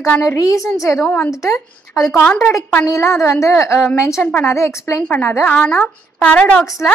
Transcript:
அதுக்கான ரீசன்ஸ் எதுவும் வந்துட்டு அது கான்ட்ராடிக்ட் பண்ணிலாம் அது வந்து மென்ஷன் பண்ணாது, எக்ஸ்பிளைன் பண்ணாது. ஆனால் பாரடாக்ஸில்.